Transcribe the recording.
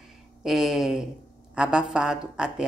abafado até.